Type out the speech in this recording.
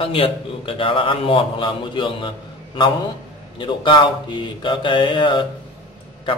Khắc nghiệt, kể cả là ăn mòn hoặc là môi trường nóng, nhiệt độ cao thì các cái.